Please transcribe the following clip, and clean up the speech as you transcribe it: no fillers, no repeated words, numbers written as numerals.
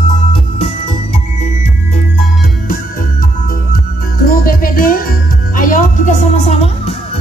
Kru BPD, ayo kita sama-sama.